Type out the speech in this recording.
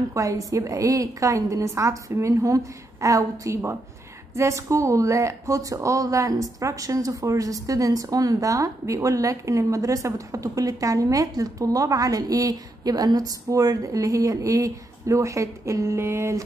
كويس، يبقى إيه؟ Kindness، عطف منهم أو طيبة. The school puts all the instructions for the students on the، بيقول لك ان المدرسة بتحط كل التعليمات للطلاب على الايه؟ يبقى ال notice board اللي هي الايه؟ لوحة.